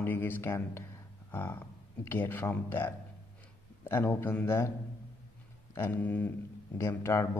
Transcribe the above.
You guys can get from that, and open that and GameTurbo.